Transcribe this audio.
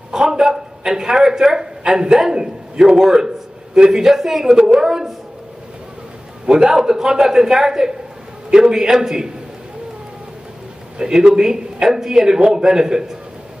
Conduct and character, and then your words. Because if you just say it with the words, without the conduct and character, it'll be empty. It'll be empty and it won't benefit.